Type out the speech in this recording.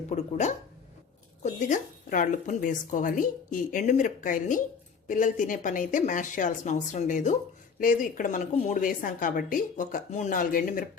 ఇప్పుడు కూడా కొద్దిగా రాళ్ళుప్పును వేసుకోవాలి. ఈ ఎండుమిరపకాయల్ని పిల్లలు తినే పని అయితే మ్యాష్ చేయాల్సిన అవసరం లేదు. ఇక్కడ మనకు 3 వేసాం కాబట్టి ఒక 3-4 ఎండుమిరపకాయలు.